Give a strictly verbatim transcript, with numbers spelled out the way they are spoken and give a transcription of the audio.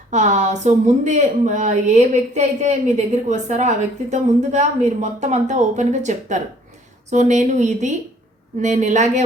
So ముందే ఏ వ్యక్తి అయితే మీ దగ్గరికి వస్తారో ఆ వ్యక్తితో ముందుగా మీరు మొత్తం అంతా ఓపెన్గా చెప్తారు. సో నేను ఇది, నేను ఇలాగే.